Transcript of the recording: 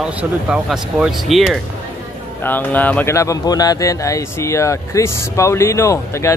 Salud Pao Ka Sports here. Ang magkalaban po natin ay si Chris Paulino, taga